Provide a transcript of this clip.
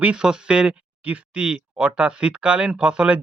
শস্যের কিস্তি অর্থাৎ শীতকালীন ফসলের।